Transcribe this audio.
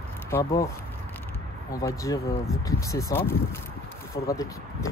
D'abord, on va dire, vous clipsez ça. Il faudra.